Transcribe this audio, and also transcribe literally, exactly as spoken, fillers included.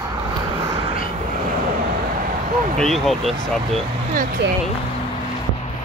Here, you hold this. I'll do it. Okay.